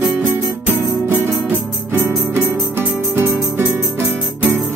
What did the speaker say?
(no speech)